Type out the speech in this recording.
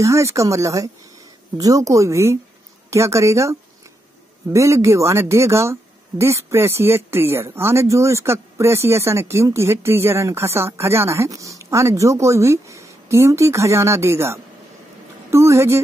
यहाँ इसका मतलब है जो कोई भी क्या करेगा, will give आने देगा, this precious treasure आने जो इसका प्रेशियस आने कीमती है, ट्रीजर आने खजाना है, आने जो कोई भी कीमती खजाना देगा टू his.